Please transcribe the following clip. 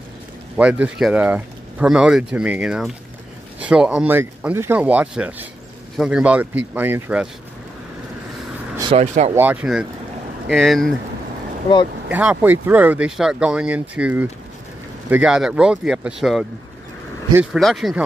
Why did this get promoted to me, you know? So I'm like, I'm just going to watch this. Something about it piqued my interest. So I start watching it, and about halfway through, they start going into the guy that wrote the episode, his production company.